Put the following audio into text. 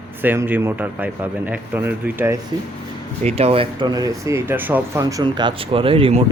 Same remote আর পাই পাবেন। 1 টনের দুইটা এসি, এইটাও 1 টনের এসি। এটা সব ফাংশন কাজ করে রিমোট।